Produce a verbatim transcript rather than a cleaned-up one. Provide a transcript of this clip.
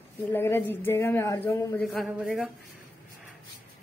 मुझे लग रहा है जीत जाएगा, मैं हार जाऊंगा, मुझे खाना पड़ेगा।